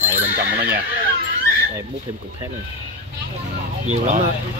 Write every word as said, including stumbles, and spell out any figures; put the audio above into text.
Rồi bên trong của nó nha. Đây múc thêm cục khác này. Nhiều lắm á.